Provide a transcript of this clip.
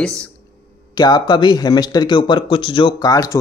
क्या आपका भी हैमस्टर के ऊपर कुछ जो कार्ड्स